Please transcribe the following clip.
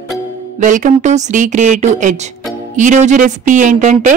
Welcome to Sri Creative Edge. ఈరోజు recipe ఏంటంటే